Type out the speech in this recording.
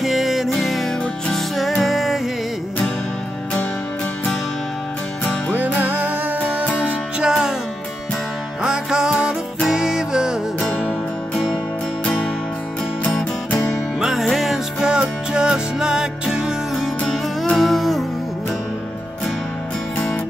Can't hear what you're saying. When I was a child, I caught a fever. My hands felt just like two balloons.